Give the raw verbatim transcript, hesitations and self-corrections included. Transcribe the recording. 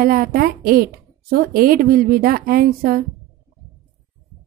आता है eight. So eight will be the answer.